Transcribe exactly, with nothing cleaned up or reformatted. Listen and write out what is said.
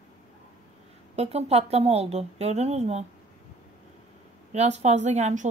Bakın patlama oldu. Gördünüz mü? Biraz fazla gelmiş.